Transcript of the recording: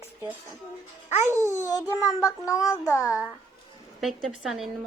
İstiyorsun. Ay Egemen, bak ne oldu. Bekle bir saniye, elini.